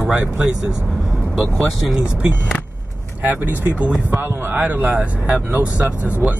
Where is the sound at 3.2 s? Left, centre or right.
Right.